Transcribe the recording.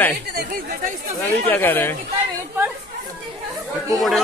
पता नहीं क्या कर रहे हैं।